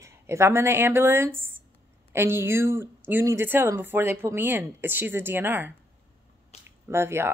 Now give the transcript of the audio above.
If I'm in an ambulance and you need to tell them before they put me in, she's a DNR. Love y'all.